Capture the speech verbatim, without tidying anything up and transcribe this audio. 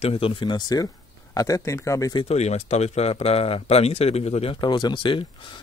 Tem um retorno financeiro. Até tem, porque é uma benfeitoria, mas talvez pra, pra, pra mim seja benfeitoria, mas pra você não seja.